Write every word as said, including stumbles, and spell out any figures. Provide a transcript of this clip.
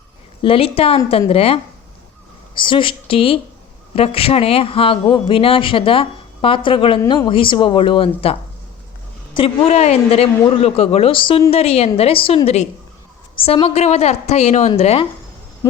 ಲಲಿತಾ ಅಂತಂದರೆ ಸೃಷ್ಟಿ, ರಕ್ಷಣೆ ಹಾಗೂ ವಿನಾಶದ ಪಾತ್ರಗಳನ್ನು ವಹಿಸುವವಳು ಅಂತ. ತ್ರಿಪುರ ಎಂದರೆ ಮೂರು ಲೋಕಗಳು, ಸುಂದರಿ ಎಂದರೆ ಸುಂದರಿ. ಸಮಗ್ರವಾದ ಅರ್ಥ ಏನು ಅಂದರೆ.